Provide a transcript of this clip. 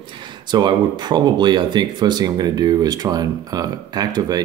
So I would probably, I think, first thing I'm going to do is try and activate.